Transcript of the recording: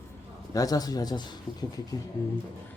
야자수, 야자수. 오케이, 오케이, 오케이.